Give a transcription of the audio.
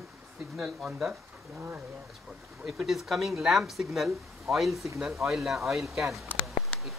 Signal on the dashboard. If it is coming lamp signal, oil signal, oil can, it